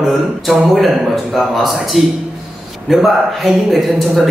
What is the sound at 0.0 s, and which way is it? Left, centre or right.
Speech, centre.